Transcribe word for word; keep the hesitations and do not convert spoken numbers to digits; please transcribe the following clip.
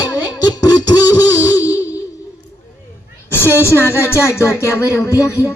की पृथ्वी ही शेषनागाच्या डोक्यावर उभी आहे.